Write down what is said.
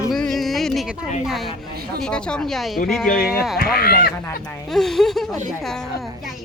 มือนี่ก็ช่องใหญ่ นี่ก็ช่องใหญ่ ตัวนิดเดียวเองอะ ช่องใหญ่ขนาดไหน สวัสดีค่ะ ใหญ่